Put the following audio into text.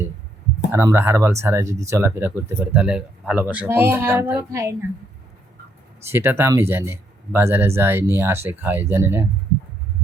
আর আমরা হারবাল ছাড়াই যদি চলাফেরা করতে পারি তাহলে ভালোবাসার কোন দাম ভাইয়া হারবাল থাকবে? খায় না। সেটা তো আমি জানি, বাজারে যাই নিয়ে আসে খাই, জানি না।